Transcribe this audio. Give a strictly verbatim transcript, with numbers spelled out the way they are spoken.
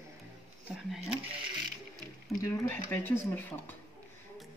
هنايا نديروا له حبه جوز من الفوق.